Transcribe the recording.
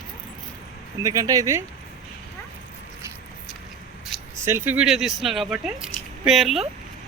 ఎందుకంటే ఇది selfie video తీస్తున్నా కాబట్టి పేర్లు.